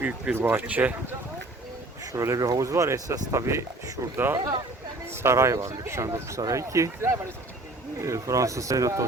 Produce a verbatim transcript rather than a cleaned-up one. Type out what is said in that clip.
Büyük bir bahçe. Şöyle bir havuz var. Esas tabii şurada saray var. Lüksemburg Sarayı ki e, Fransız Senato.